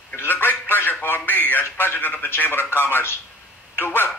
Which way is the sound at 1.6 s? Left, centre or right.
Left.